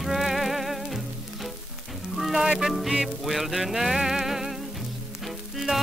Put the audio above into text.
Like a deep wilderness.